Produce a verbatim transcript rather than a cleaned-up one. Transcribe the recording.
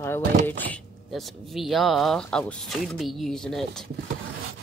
Wage. This V R, I will soon be using it.